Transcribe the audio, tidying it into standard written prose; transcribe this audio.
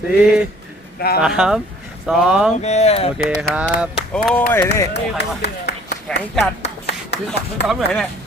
4 3 2 โอเค โอเคครับ โอ้ยนี่ แข็งจัด พี่ซ้อมอยู่ไหนเนี่ย